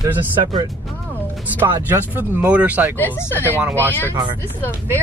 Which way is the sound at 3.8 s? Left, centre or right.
Left.